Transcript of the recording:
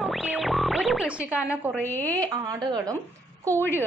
Okay, ഒരു കൃഷിക്കാരന് കുറേ ആടുകളും കോഴികളും.